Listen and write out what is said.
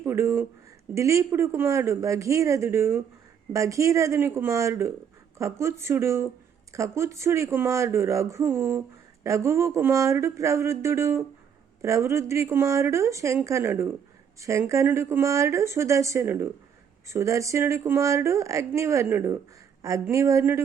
దిలీపుడు కుమారుడు భగీరథుడు, భగీరథుని కుమారుడు కకుత్సుడు, కకుత్సుడి కుమారుడు రఘువు, రఘువు కుమారుడు ప్రవృద్ధుడు, ప్రవృద్ధి కుమారుడు శంఖనుడు, శంఖనుడి కుమారుడు సుదర్శనుడు, సుదర్శనుడి కుమారుడు అగ్నివర్ణుడు, అగ్నివర్ణుడి.